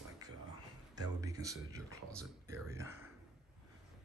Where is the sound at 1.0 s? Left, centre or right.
Centre.